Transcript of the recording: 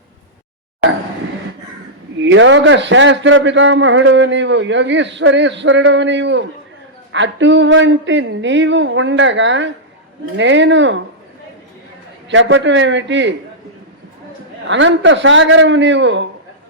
యోగ శాస్త్ర పితామహుడు నీవు, యోగీశ్వరేశ్వరుడు నీవు. అటువంటి నీవు ఉండగా నేను చెప్పటం ఏమిటి? అనంత సాగరము నీవు.